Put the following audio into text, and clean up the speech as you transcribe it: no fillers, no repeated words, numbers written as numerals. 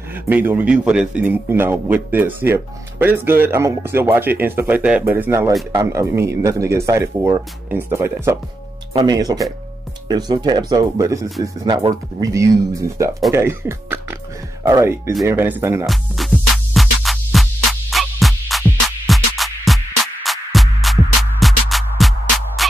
Me doing review for this, you know, with this here. But it's good. I'm gonna still watch it and stuff like that. But it's not like I mean, nothing to get excited for and stuff like that. So, I mean, it's okay. It's okay episode, but this is not worth reviews and stuff. Okay. All right. This is Aaron Fantasy signing out.